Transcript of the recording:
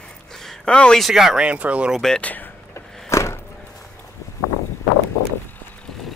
Oh, at least it got ran for a little bit.